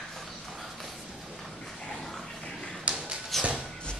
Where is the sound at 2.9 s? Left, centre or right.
Right.